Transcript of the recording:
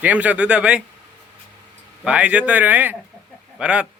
કેમ છો દુદાભાઈ? ભાઈ જતો રહ્યો હે ભરત.